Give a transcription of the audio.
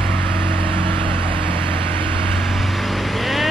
Yeah.